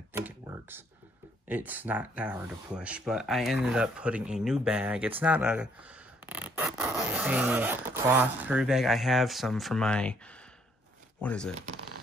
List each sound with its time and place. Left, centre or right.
0.1 s computer keyboard: centre
1.5 s speech: centre
11.1 s speech: centre
11.5 s speech: right